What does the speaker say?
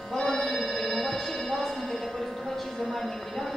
Балансоутримувачі, власники та користувачі земельних ділянок.